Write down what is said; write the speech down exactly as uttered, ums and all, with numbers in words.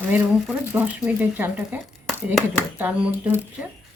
আমি এরকম করে দশ মিনিট এই চালটাকে রেখে দেবো। তার মধ্যে হচ্ছে।